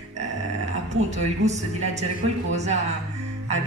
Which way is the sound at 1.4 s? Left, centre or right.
Right.